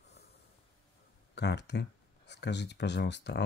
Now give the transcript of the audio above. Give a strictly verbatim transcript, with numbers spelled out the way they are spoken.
Карты. Скажите, пожалуйста,